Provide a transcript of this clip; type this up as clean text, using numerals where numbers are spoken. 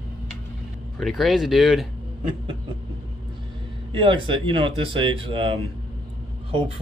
Pretty crazy, dude. Yeah, like I said, you know, at this age, hopefully.